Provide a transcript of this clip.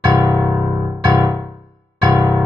(no speech)